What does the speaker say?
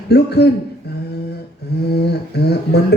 ลุกขึ้น เหมือน